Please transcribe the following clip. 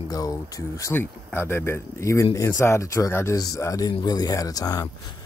Go to sleep out that bed. Even inside the truck, I didn't really have the time.